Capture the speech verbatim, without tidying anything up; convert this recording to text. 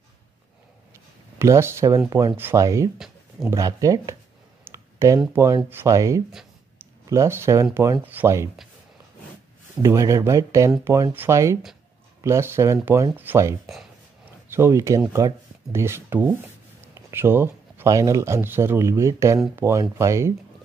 plus seven point five bracket ten point five plus seven point five divided by ten point five plus seven point five. So we can cut these two. So final answer will be ten point five.